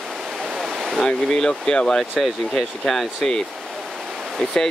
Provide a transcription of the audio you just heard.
I'll give you a look there what it says in case you can't see it. It says